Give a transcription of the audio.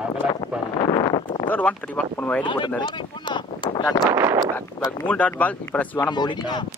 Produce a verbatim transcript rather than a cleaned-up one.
Third one thirty பால் போன wide போட்டிருந்தாரு. Dot ball, back back மூணு டாட் பால். இம்ப்ரெசிவான பவுலிங்.